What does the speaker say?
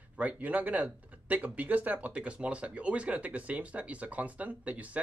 right? You're not gonna take a bigger step or take a smaller step. You're always gonna take the same step. It's a constant that you set.